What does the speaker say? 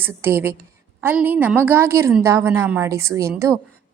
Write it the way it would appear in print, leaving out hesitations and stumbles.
ಅಲ್ಲಿ ನಮಗಾಗಿ ವೃಂದಾವನ ಮಾಡಿಸು ಎಂದು.